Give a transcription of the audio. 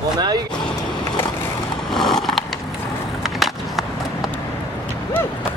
Well, now you.